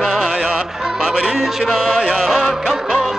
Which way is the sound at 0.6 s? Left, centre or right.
Centre.